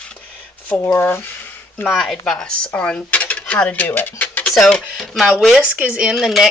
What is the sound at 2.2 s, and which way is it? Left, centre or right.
Speech, centre.